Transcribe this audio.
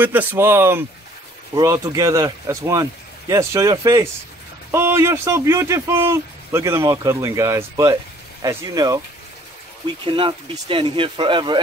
With the swarm. We're all together as one. Yes, show your face. Oh, you're so beautiful. Look at them all cuddling, guys. But as you know, we cannot be standing here forever.